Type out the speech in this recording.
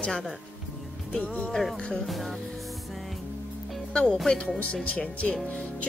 加的第一、二颗。那我会同时前进。